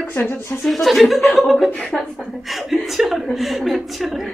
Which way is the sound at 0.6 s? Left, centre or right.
Centre.